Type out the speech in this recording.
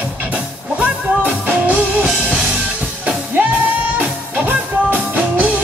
My heart goes boom. Yeah, my heart goes boom.